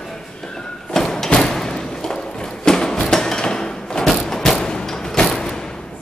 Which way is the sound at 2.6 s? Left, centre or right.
Centre.